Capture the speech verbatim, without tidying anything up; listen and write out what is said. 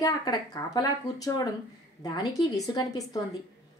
అక్కడ కాపలా కూర్చోవడం దానికి విసుగనిపిస్తోంది.